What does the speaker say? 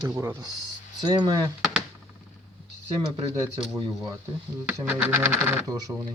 Аккуратно. З цими прийдеться воювати, з цими елементами, тому що вони.